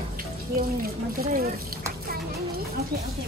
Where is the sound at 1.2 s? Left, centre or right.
Right.